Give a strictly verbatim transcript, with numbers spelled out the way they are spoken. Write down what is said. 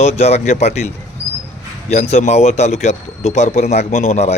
मनोज जरांगे पाटील यांचं मावळ तालुक्यात दुपारपर्यंत आगमन होणार आहे.